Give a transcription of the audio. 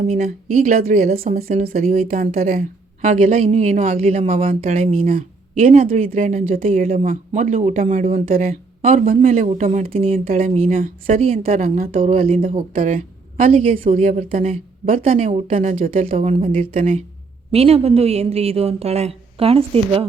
ಮೀನಾ, ಈಗಲಾದರೂ ಎಲ್ಲ ಸಮಸ್ಯೆನೂ ಸರಿ ಹೋಯ್ತಾ ಅಂತಾರೆ. ಹಾಗೆಲ್ಲ ಇನ್ನೂ ಏನೂ ಆಗಲಿಲ್ಲ ಮಾವ ಅಂತಾಳೆ ಮೀನಾ. ಏನಾದರೂ ಇದ್ದರೆ ನನ್ನ ಜೊತೆ ಹೇಳಮ್ಮ, ಮೊದಲು ಊಟ ಮಾಡು ಅಂತಾರೆ. ಅವ್ರು ಬಂದಮೇಲೆ ಊಟ ಮಾಡ್ತೀನಿ ಅಂತಾಳೆ ಮೀನಾ. ಸರಿ ಅಂತ ರಂಗನಾಥ್ ಅವರು ಅಲ್ಲಿಂದ ಹೋಗ್ತಾರೆ. ಅಲ್ಲಿಗೆ ಸೂರ್ಯ ಬರ್ತಾನೆ. ಊಟನ ಜೊತೆಲಿ ತೊಗೊಂಡು ಬಂದಿರ್ತಾನೆ. ಮೀನಾ ಬಂದು ಏನ್ರಿ ಇದು ಅಂತಾಳೆ. ಕಾಣಿಸ್ತಿಲ್ವಾ?